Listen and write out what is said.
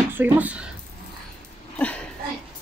Suyumuz.